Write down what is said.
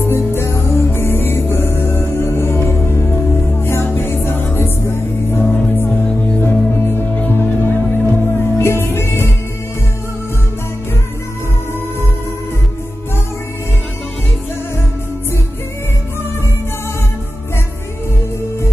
But don't give up. Help is on its way. You feel like you're not no reason to keep holding on. That